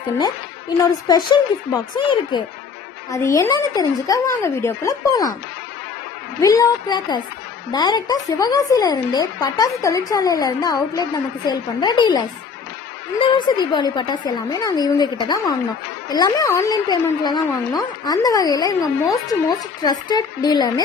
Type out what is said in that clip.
இன்னொரு special gift பாக்ஸும் இருக்கு. அது என்னன்னு தெரிஞ்சுக்க வாங்க வீடியோக்குள்ள போலாம். வில்லோ கிராக்கர்ஸ் டைரக்டா சிவகாசியில இருந்து பட்டாசு தொழிற்சாலையில இருந்து அவுட்லெட் நமக்கு சேல் பண்ற டீலர்ஸ். இந்த வருஷம் தீபாவளி பட்டாசு எல்லாமே நாங்க இவங்க கிட்ட தான் வாங்கினோம். எல்லாமே ஆன்லைன் பேமெண்ட்ல தான் வாங்கினோம். அந்த வகையில இவங்க most most trusted டீலர்னு.